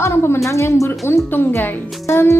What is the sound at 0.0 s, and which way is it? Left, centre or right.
A woman's voice, left.